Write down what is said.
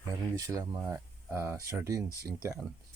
Meron din silang mga sardines in cans.